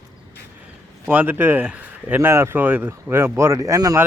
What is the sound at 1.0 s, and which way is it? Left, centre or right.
Speech, right.